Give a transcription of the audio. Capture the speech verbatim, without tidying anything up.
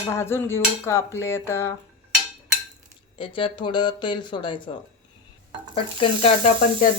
भाजून घेऊ का आपले. आता याच्यात थोडं तेल सोडायचं. पटकन कांदा पण त्यात.